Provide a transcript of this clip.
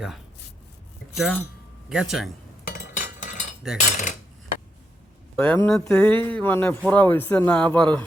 একটা গ্যাচাং দেখা যায়। তো এমনিতেই মানে ফোড়া হয়েছে না, আবার।